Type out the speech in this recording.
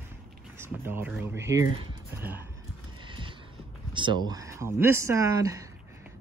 It's my daughter over here. But, so on this side,